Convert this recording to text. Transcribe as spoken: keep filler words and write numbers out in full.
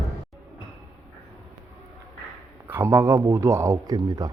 가마가 모두 아홉 개입니다.